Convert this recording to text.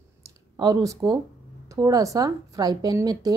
और उसको थोड़ा सा फ्राई पैन में तेल।